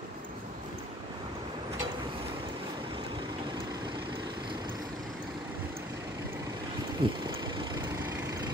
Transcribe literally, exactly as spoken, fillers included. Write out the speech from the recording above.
(no speech)